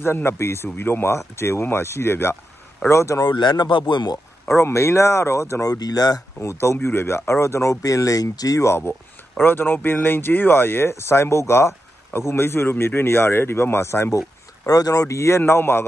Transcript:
42ပေဆိုပြီးတော့မှအကျယ်ဝန်းမှာရှိတယ်ဗျ။အဲ့တော့ကျွန်တော်တို့လမ်းနှစ်ဖက်ပွင့်ပေါ့။အဲ့တော့ main လမ်းကတော့ကျွန်တော်တို့ဒီလမ်းဟိုသုံးပြုတယ်ဗျ။အဲ့တော့ကျွန်တော်တို့ပင်လိန်ကျေးရွာပေါ့။အဲ့တော့ကျွန်တော်ပင်လိန်ကျေးရွာရဲ့ sign board ကအခုမိတ်ဆွေတို့မြင်တွေ့နေရတယ်ဒီဘက်မှာ sign board။ အဲ့တော့ကျွန်တော်တို့ဒီရဲ့နောက်မှာ